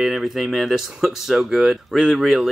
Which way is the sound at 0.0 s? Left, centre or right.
Centre.